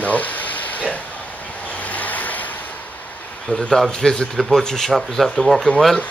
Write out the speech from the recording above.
No. Yeah. So the dog's visit to the butcher shop is after working well.